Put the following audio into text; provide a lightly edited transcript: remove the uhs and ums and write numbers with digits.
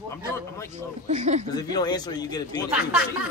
I'm like, oh. Because if you don't answer, you get a beat anyway.